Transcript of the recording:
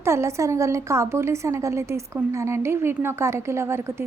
తెల్ల శనగల్ని, కాబూలీ శనగల్ని తీసుకుంటున్నానండి. వీటిని ఒక అరకిలో వరకు.